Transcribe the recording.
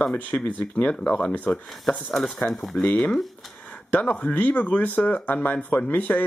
Mit Chibi signiert und auch an mich zurück. Das ist alles kein Problem. Dann noch liebe Grüße an meinen Freund Michael.